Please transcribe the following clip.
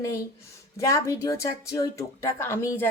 নেই, যা ভিডিও ছাড়ছি ওই টুকটাক আমি।